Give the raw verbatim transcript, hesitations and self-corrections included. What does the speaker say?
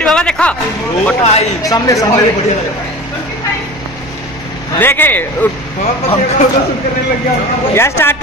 ବାବା ଦେଖ। सामने सामने। ଦେଖେ। ୟା ଷ୍ଟାର୍ଟ।